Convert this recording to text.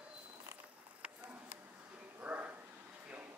Come on. Good girl. Heel.